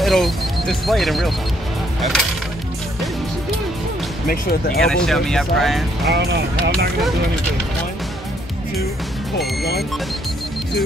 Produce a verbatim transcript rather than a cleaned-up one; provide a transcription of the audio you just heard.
It'll display it in real time. Okay. Make sure that the You gonna show me up, Brian? I don't know. I'm not gonna do anything. One, two, pull. One, two.